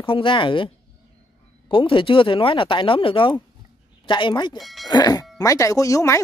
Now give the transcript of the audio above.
Không ra ừ. Cũng thể chưa thể nói là tại nấm được đâu. Chạy máy máy chạy có yếu máy.